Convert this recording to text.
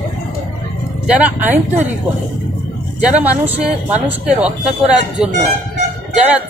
যারা আইন তৈরি করে, যারা মানুষকে রক্ষা করার জন্য যারা।